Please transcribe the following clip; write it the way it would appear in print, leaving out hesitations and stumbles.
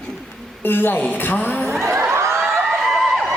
เอื้อยค่ะ